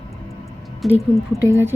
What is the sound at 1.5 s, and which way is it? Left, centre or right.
Speech, centre.